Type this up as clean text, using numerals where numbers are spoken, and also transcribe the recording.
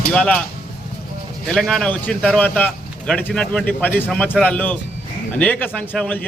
ఇవాళ తెలంగాణ వచ్చిన తర్వాత గడిచినటువంటి 10 సంవత్సరాల్లో అనేక సంక్షేమాలు.